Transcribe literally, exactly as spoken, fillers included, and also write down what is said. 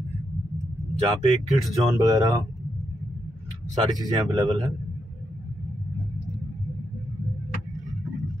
जहाँ पे kids zone वगैरह सारी चीज़ें अवेलेबल है।